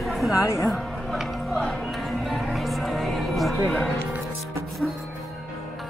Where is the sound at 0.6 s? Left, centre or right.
Centre.